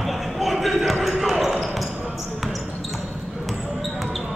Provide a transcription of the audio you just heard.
What did we do?